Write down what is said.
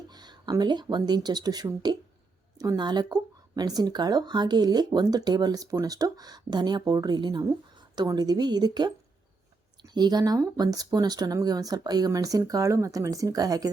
ಆಮೇಲೆ 1 ಇಂಚಷ್ಟು ಶುಂಠಿ, ಒಂದು 4 ಮೆಣಸಿನಕಾಳು, ಹಾಗೆ ಇಲ್ಲಿ 1 ಟೇಬಲ್ ಸ್ಪೂನಷ್ಟು ಧನಿಯಾ ಪೌಡ್ರ್ ಇಲ್ಲಿ ನಾವು ತೊಗೊಂಡಿದ್ದೀವಿ. ಇದಕ್ಕೆ ಈಗ ನಾವು 1 ಸ್ಪೂನಷ್ಟು ನಮಗೆ ಒಂದು ಸ್ವಲ್ಪ ಈಗ ಮೆಣಸಿನಕಾಳು ಮತ್ತು ಮೆಣಸಿನಕಾಯಿ ಹಾಕಿದ.